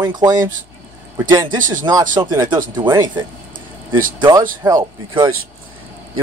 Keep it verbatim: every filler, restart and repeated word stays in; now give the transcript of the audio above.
Claims, but then this is not something that doesn't do anything. This does help because, you